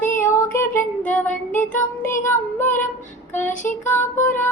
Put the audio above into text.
Yogi బృందవందితం Digambaram కాశికాపురా.